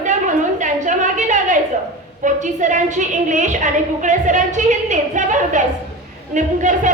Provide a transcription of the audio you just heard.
म्हणून त्यांच्या मागे लागायचं. पोची सरांची इंग्लिश आणि कुकडे सरांची हिंदी जबरदस्त. निमकर.